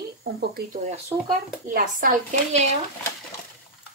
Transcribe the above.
Un poquito de azúcar, la sal que lleva.